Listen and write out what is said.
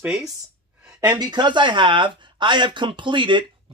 Space. And because I have completed